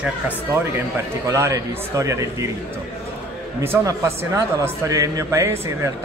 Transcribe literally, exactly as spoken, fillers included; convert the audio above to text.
Ricerca storica, in particolare di storia del diritto. Mi sono appassionato alla storia del mio paese in realtà.